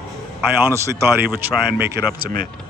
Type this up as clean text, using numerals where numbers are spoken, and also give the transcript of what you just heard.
I honestly thought he would try and make it up to me.